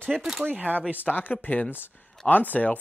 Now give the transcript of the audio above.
Typically have a stock of pens on sale.